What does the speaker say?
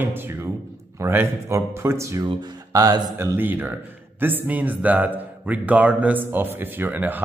You, right, or put you as a leader. This means that regardless of if you're in a